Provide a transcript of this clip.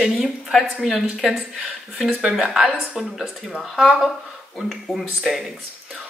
Jenny, falls du mich noch nicht kennst, du findest bei mir alles rund um das Thema Haare und Umstylings.